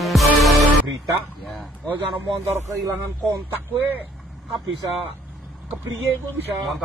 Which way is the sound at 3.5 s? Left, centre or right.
Right.